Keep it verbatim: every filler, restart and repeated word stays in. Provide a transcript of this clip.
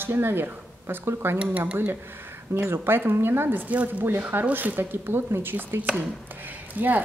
Наверх, поскольку они у меня были внизу. Поэтому мне надо сделать более хорошие, такие плотные, чистые тени. Я